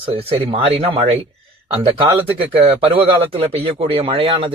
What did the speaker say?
சரி, மாறினா மழை, அந்த காலத்துக்கு பருவ காலத்துல பெய்யக்கூடிய மழையானது.